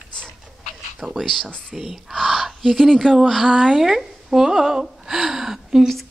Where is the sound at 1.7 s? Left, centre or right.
Centre.